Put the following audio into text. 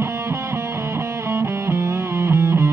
(no speech)